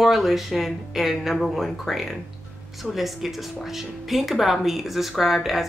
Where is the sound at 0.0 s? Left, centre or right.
Centre.